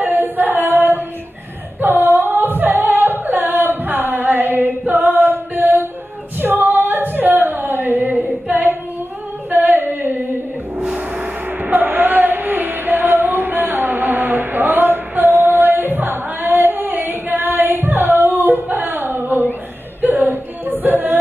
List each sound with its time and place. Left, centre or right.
0.0 s singing: right
10.8 s music: centre
11.6 s music: right